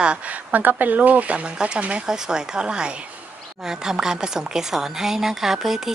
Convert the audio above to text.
มันก็เป็นลูกแต่มันก็จะไม่ค่อยสวยเท่าไหร่ มาทำการผสมเกสรให้นะคะ เพื่อที่